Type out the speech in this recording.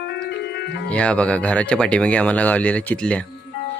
ह्या बघा, घराच्या पाठीमागे आम्हाला गावलेल्या चितल्या.